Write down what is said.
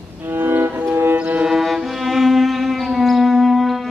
(no speech)